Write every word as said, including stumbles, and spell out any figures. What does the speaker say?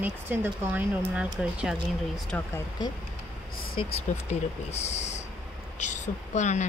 Next இந்த coin ரொம்ப நாள் கழிச்சு அகைன் ரீஸ்டாக் ஆயிருக்கு. Six fifty rupees. சூப்பரான.